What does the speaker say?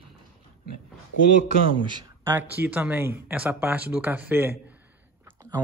Colocamos aqui também essa parte do café.